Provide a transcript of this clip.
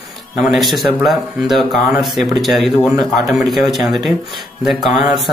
நம்ம நெக்ஸ்ட் ஸ்டெப்பில் இந்த கார்னர்ஸ் எப்படி இது ஒன்று ஆட்டோமேட்டிக்காகவே சேர்ந்துட்டு இந்த கார்னர்ஸ்.